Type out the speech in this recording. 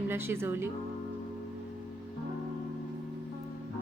शिजवली.